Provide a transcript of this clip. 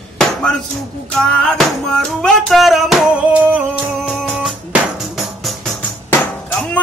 మనసుకు కాదు మరువతరము.